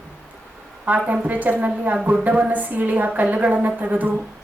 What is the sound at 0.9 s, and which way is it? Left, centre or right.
A woman's voice, right.